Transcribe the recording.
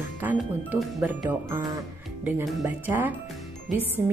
Untuk berdoa dengan membaca.